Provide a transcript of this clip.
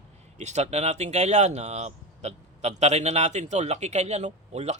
Start na natin kailan. Tadtarin na natin to. Laki kailan, no? O laki.